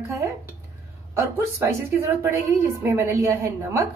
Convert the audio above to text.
रखा है। और कुछ स्पाइसेस की जरूरत पड़ेगी, जिसमें मैंने लिया है नमक।